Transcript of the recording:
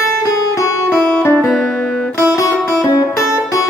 (no speech)